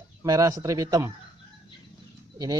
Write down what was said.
Merah strip hitam. Ini.